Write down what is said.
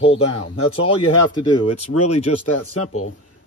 Pull down. That's all you have to do. It's really just that simple.